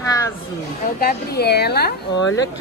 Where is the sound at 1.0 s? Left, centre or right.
Left.